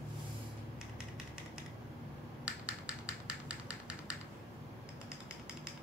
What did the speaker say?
(no speech)